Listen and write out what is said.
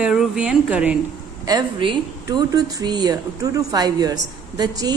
Peruvian Current. Every 2 to 3 year, 2 to 5 years, the change.